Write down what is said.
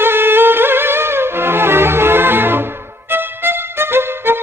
(no speech)